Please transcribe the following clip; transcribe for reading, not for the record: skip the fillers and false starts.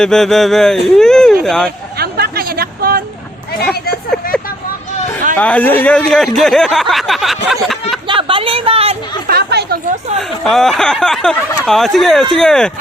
Be, be, be. Ih, Ang baka adakpon. Ay, Idol Zulueta mo ako. Sige, sige, sige. Nabali man. Si Papa ikaw gusol. Sige, sige.